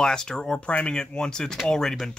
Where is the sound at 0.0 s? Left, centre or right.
Centre.